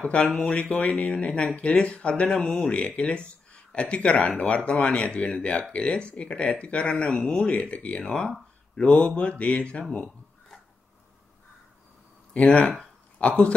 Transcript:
අකුසල් මූලිකව එනේ. එහෙනම් කෙලෙස් හදන මූලය, කෙලෙස් ඇති කරන්න වර්තමානයේ ඇති වෙන දෙයක් කෙලෙස්, ඒකට ඇති කරන මූලයට කියනවා ලෝභ, ද්වේෂ, මෝහ. එහෙනම් අකුසල.